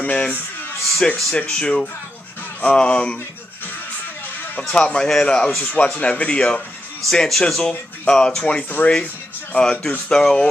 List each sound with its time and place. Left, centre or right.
0.0 s music: left
1.5 s speech: centre
4.7 s speech: centre
5.6 s speech: left
7.1 s speech: centre
8.6 s speech: left
10.1 s speech: centre